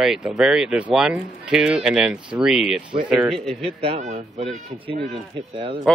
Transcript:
Right, there's 1, 2, and then 3. It's the third. It hit that one, but it continued and hit the other one.